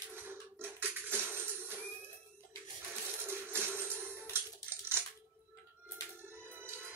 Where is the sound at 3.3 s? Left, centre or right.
Right.